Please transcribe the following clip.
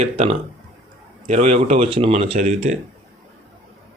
కీర్తన 21వ వచనం మనం చదివితే.